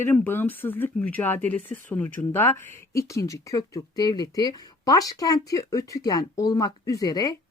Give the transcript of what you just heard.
Bağımsızlık mücadelesi sonucunda 2. Köktürk Devleti başkenti Ötügen olmak üzere